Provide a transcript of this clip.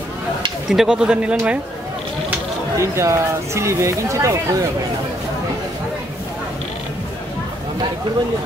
তিনটা কত দেন নিলেন ভাই? তিনটা সিলিবে কিনছি তো, কই হবে না।